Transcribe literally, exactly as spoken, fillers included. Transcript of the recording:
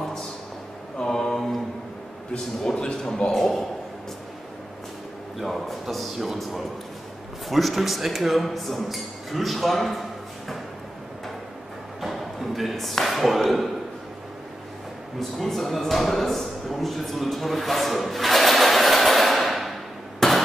Ähm, bisschen Rotlicht haben wir auch. Ja, das ist hier unsere Frühstücksecke samt Kühlschrank. Und der ist voll. Und das Coolste an der Sache ist, hier oben steht so eine tolle Kasse.